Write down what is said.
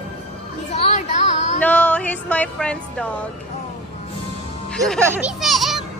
He's our dog. No, he's my friend's dog. You babysit him?